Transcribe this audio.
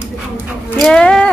Yeah.